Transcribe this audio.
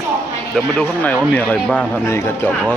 เดี๋ยวมาดูข้างในว่ามีอะไรบ้างครับนี่กระจกก็